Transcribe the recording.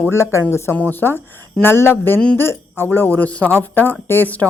உருளைக்கிழங்கு சமோசா நல்லா வெந்து அவ்வளோ ஒரு சாஃப்டாக டேஸ்ட்டாக.